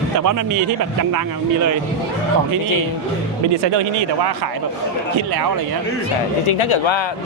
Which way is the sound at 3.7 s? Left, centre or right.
Right.